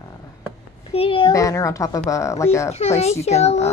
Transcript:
banner on top of a place you can